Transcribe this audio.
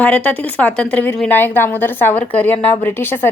भारतातील स्वातंत्र्यवीर विनायक दामोदर सावरकर यांना ब्रिटिश.